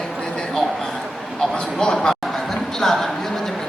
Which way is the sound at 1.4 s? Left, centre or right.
Centre.